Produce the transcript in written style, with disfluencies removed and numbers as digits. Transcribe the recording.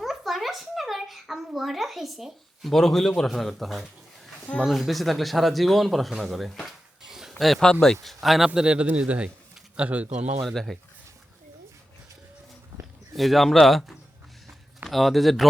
পড়াশোনা করে আমি বড় হয়েছে। বড় হইলেও পড়াশোনা করতে হয়, মানুষ বেঁচে থাকলে সারা জীবন পড়াশোনা করে। এই ফাহাদ ভাই আইন, আপনার একটা জিনিস দেখাই, আসো তোমার মামারে দেখাই। এই যে আমরা আমাদের যে।